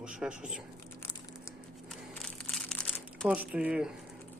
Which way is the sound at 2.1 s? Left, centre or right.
Centre.